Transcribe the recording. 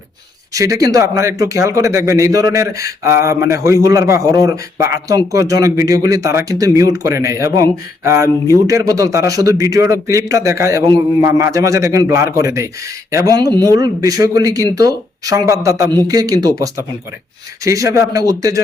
সেটা কিন্তু আপনারা একটু খেয়াল করে দেখবেন, এই ধরনের মানে হই হুল্লার বা হরর বা আতঙ্কজনক ভিডিওগুলি তারা কিন্তু মিউট করে নেয় এবং মিউটের বদল তারা শুধু ভিডিওর ক্লিপটা দেখায় এবং মাঝে মাঝে দেখবেন ব্লার করে দেয় এবং মূল বিষয়গুলি কিন্তু সংবাদদাতা মুখে কিন্তু উপস্থাপন করে। সেই হিসাবে আপনি উত্তেজনা।